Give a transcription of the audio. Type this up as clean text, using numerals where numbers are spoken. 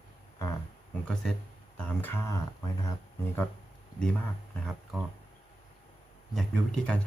ผมก็เซตตามค่าไว้นะครับ นี่ก็ดีมากนะครับ ก็ อยากดูวิธีการ